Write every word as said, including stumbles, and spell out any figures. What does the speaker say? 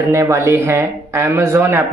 करने वाले हैं अमेज़न।